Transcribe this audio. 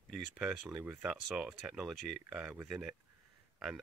used personally with that sort of technology within it, and